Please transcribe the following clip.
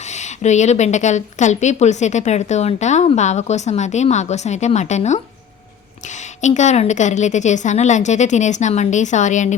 రొయ్యలు బెండకాయలు కలిపి పులుసు అయితే పెడుతూ ఉంటా. బావ కోసం అది, మా కోసం అయితే మటను. ఇంకా 2 కర్రీలు అయితే చేశాను. లంచ్ అయితే తినేసినామండి. సారీ అండి.